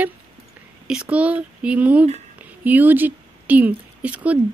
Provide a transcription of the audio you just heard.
इसको remove use team, इसको।